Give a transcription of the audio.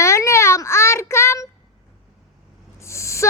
Önüm, arkam.